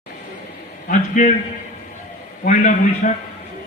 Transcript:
আজকের পয়লা বৈশাখ।